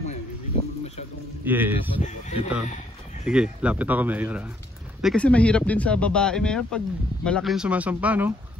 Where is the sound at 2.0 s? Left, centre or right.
Left.